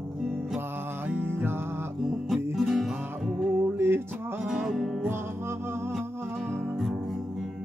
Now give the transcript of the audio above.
Ai a upega o le taua.